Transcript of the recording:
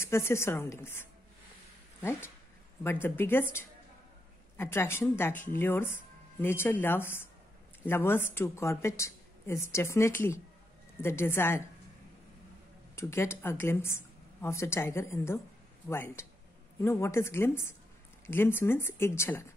Expressive surroundings, right? But the biggest attraction that lures nature lovers to Corbett is definitely the desire to get a glimpse of the tiger in the wild. You know what is glimpse? Glimpse means ek jhalak.